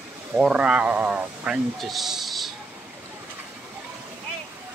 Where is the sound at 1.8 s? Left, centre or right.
Centre.